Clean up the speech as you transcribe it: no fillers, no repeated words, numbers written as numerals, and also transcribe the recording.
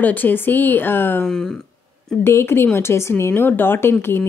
వచ్చేసి day cream వచ్చేసి నేను డాట్ అండ్ కీని.